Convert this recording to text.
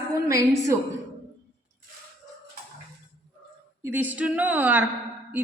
Spoon ಮೆಣಸು. ಇದಿಷ್ಟನ್ನು.